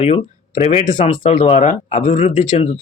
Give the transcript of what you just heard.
మరియు ప్రైవేటు సంస్థల ద్వారా అభివృద్ధి చెందుతున్న.